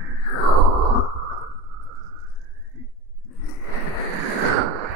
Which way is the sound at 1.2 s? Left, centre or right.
Right.